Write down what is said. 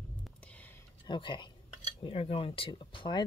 Okay, we are going to apply